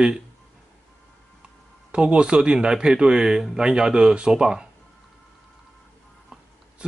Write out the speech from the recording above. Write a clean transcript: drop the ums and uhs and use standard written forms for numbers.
透过设定来配对蓝牙的手把。